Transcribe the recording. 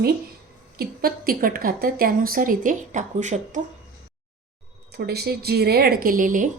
मी कितपत तिखट खातं त्यानुसार इथे टाकू शकतो. थोडेसे जिरे ॲड केलेले.